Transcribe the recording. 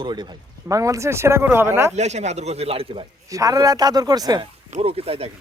গরু এটি ভাই। বাংলাদেশের সেরা গরু হবে না? আমি আদর করছি লাড়িতে ভাই। সারা রাত আদর করছেন। হ্যাঁ, গরু কি তাই দেখেন।